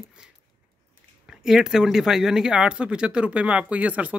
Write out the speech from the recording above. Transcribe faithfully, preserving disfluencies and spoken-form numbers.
Eight seventy five यानी कि आठ सौ पचहत्तर रुपये में आपको ये सरसों।